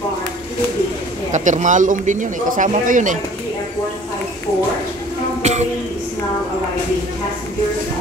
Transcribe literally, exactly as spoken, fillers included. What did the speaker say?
Katermalom din yun eh. Kasama ko yun eh. G F one five four from Bahrain is now arriving. Passengers.